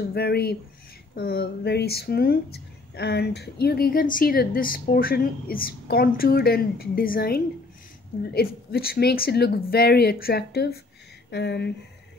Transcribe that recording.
Very, very smooth, and you can see that this portion is contoured and designed, which makes it look very attractive.